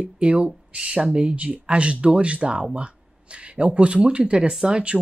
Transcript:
Eu chamei de As Dores da Alma. É um curso muito interessante.